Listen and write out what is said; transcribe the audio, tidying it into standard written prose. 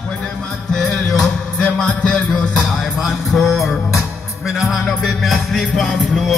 When them a tell you, say I'm on poor. Me no have no bed, me a sleep on floor.